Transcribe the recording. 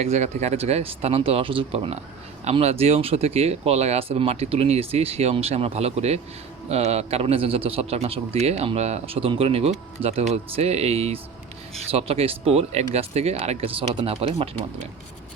এক জায়গা থেকে আরেক জায়গায় স্থানান্তর হওয়ার সুযোগ পাবে না। আমরা যে অংশ থেকে করলা গাছ এবং মাটি তুলে নিয়েছি সেই অংশে আমরা ভালো করে কার্বনেশন জাতীয় ছত্রাকনাশক দিয়ে আমরা শোধন করে নিব, যাতে হচ্ছে এই ছত্রাকের স্পোর এক গাছ থেকে আরেক গাছে ছড়াতে না পারে মাটির মাধ্যমে।